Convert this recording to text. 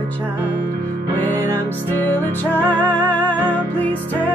A child, when I'm still a child, please tell.